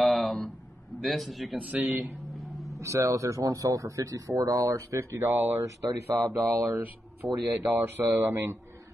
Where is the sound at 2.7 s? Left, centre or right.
Right.